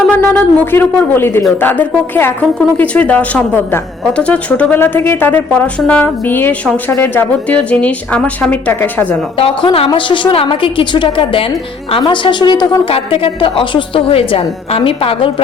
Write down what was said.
আমার ননদ মুখের উপর বলে দিল তাদের পক্ষে এখন কোনো কিছুই দেওয়া সম্ভব না। অথচ ছোটবেলা থেকেই তাদের পড়াশোনা, বিয়ে, সংসারের যাবতীয় জিনিস আমার স্বামীর টাকায় সাজানো। তখন আমার শ্বশুর আমাকে কিছু টাকা দেন। আমার শাশুড়ি তখন কাঁদতে কাঁদতে অসুস্থ হয়ে যান। আমি পাগল।